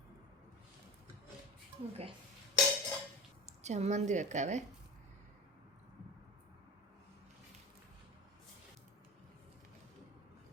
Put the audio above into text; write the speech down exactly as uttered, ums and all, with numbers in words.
Okay, ചമ്മന്തി വെക്കാവേ.